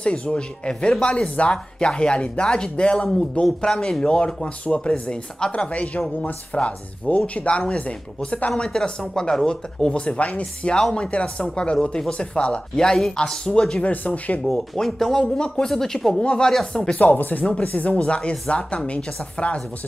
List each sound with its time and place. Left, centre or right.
0.0 s speech: left
8.6 s speech: centre
9.5 s speech: centre
14.0 s speech: left
14.4 s speech: centre
15.3 s speech: centre
15.7 s speech: centre
16.2 s speech: centre
16.4 s speech: centre
16.8 s speech: left